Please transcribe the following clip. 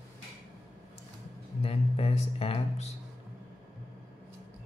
Then press apps.